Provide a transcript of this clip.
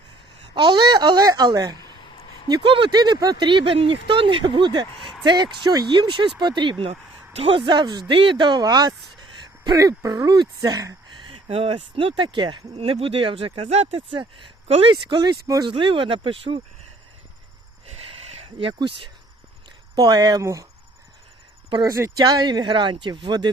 Але, але, але. Нікому ти не потрібен, ніхто не буде. Це якщо їм щось потрібно, то завжди до вас припруться. Ось, ну таке, не буду я вже казати це. Колись, колись, можливо, напишу якусь поему про життя іммігрантів в.